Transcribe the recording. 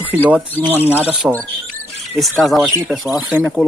Filhotes em uma ninhada só. Esse casal aqui, pessoal, a fêmea colocou.